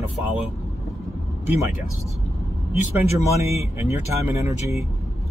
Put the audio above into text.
To follow, be my guest. You spend your money and your time and energy.